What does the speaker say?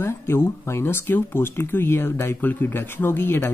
Q minus Q positive Q, ये dipole की direction होगी, ये।